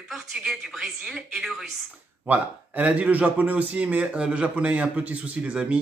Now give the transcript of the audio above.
Le portugais du Brésil et le russe. Voilà. Elle a dit le japonais aussi, mais le japonais, il y a un petit souci, les amis.